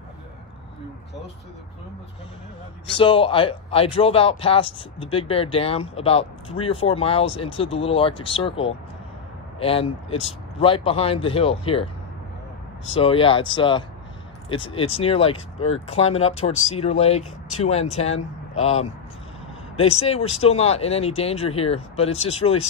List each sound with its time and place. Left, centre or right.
2.9 s a man's voice: centre
12.9 s a man's voice: centre